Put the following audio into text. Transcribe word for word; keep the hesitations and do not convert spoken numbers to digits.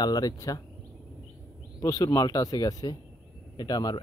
আল্লাহর ইচ্ছা। প্রচুর মালটা আছে গাছে। এটা আমার।